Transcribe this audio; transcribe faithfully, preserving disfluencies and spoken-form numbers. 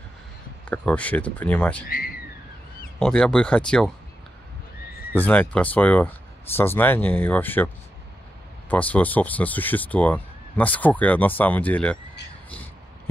Как вообще это понимать? Вот я бы и хотел знать про свое сознание и вообще про свое собственное существо. Насколько я на самом деле.